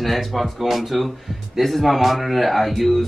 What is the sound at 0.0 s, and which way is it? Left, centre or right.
Speech, centre.